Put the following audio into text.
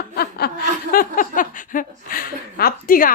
앞뒤가.